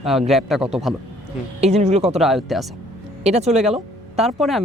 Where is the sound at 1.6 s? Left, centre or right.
Centre.